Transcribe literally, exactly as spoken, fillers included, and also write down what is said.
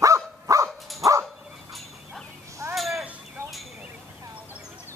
Irish, don't eat it.